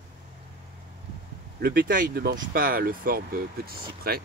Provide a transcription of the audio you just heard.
Le bétail ne mange pas l'euphorbe petit cyprès.